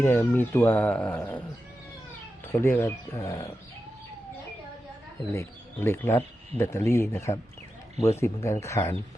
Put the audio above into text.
เนี่ยมีตัว เขาเรียกว่า เหล็กรัดแบตเตอรี่นะครับ เบอร์ 10เหมือนกันขาน